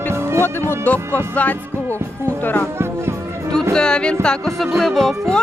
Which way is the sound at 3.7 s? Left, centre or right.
Centre.